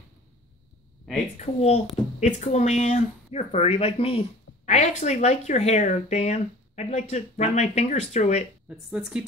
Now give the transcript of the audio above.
Hey. It's cool. It's cool, man. You're furry like me. I actually like your hair, Dan. I'd like to run my fingers through it. Let's keep